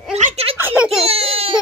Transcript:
I got you again.